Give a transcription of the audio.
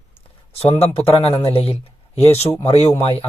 സ്വന്തം പുത്രനെന്ന നിലയിൽ യേശു മറിയവുമായി.